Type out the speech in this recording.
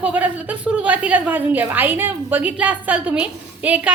खोबरं असलं तर सुरुवातीलाच भाजून घ्यावं. आईनं बघितलं असाल तुम्ही एका.